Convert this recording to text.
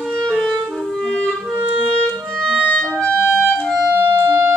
(no speech)